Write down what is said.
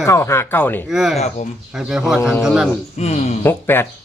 959นี่ เออ ครับผม ให้ไปฮอดทันเท่านั้น 68